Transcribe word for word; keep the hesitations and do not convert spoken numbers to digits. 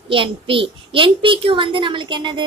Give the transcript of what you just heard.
N P. N P Q வந்து நம்மளுக்கு என்னது?